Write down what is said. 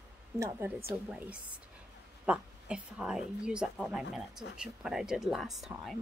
Not that it's a waste, but if I use up all my minutes, which is what I did last time,